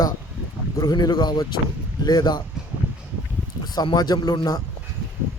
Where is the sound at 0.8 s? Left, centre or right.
Left.